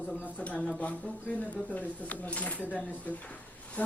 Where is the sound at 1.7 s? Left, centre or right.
Left.